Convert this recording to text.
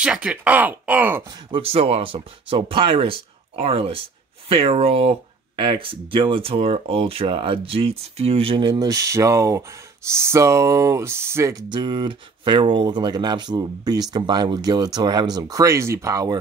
Check it out. Oh, looks so awesome. So Pyrus, Arles, Feral X Gillator Ultra, Ajit's fusion in the show. So sick, dude. Feral looking like an absolute beast combined with Gillator, having some crazy power.